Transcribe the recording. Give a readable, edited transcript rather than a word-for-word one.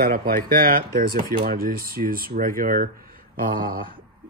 Set up like that. There's if you want to just use regular